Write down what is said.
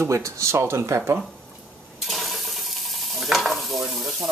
With salt and pepper. We just want to go in, we just want